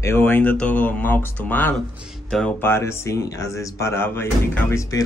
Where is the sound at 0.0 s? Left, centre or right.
Centre.